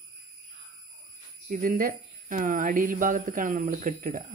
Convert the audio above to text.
ഇതിന്റെ അടിയിൽ ഭാഗത്തേക്കാണ് നമ്മൾ കെട്ടിടുക.